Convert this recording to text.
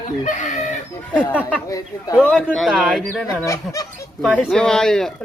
คือตาย โอ้ย คือตายนี่นั่นน่ะนะ ไปเฉย